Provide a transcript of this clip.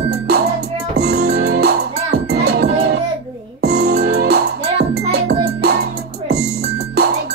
The Crip girls, they don't play with ugly. They don't play with none of the Crips. They